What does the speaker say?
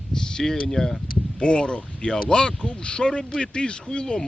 Сеня, Порох і Аваков, що робити із хуйлом?